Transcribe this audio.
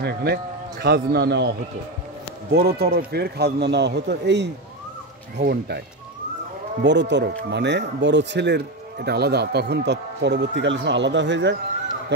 এখানে খাজনা নেওয়া হতো, বড় তরফের খাজনা নেওয়া হতো এই ভবনটায়। বড় তরফ মানে বড় ছেলের, এটা আলাদা, তখন পরবর্তীকালে সময় আলাদা হয়ে যায়।